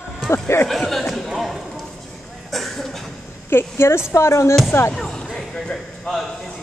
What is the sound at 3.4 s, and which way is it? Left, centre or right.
A woman's voice, left.